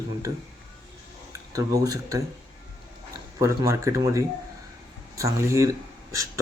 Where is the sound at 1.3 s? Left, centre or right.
Centre.